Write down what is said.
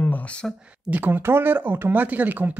Mass, the controller automatically